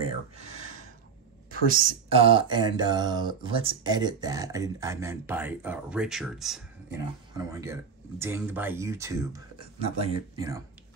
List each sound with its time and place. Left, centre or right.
1.7 s speech: right; by 10.6 s centre